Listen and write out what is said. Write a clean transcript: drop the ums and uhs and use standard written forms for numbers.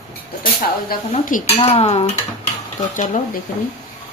তোটা সাহস দেখানো ঠিক না। তো চলো দেখে নিই।